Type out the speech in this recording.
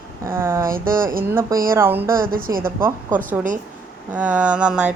ഇത് ഇന്നിപ്പോൾ ഈ റൗണ്ട് ഇത് ചെയ്തപ്പോൾ കുറച്ചുകൂടി നന്നായിട്ട്.